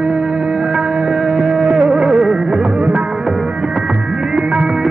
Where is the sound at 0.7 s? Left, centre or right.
Right.